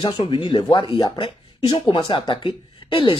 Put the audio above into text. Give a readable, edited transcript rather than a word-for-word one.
Gens sont venus les voir et après, ils ont commencé à attaquer. Et les